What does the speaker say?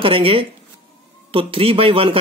करेंगे तो 3/1 का।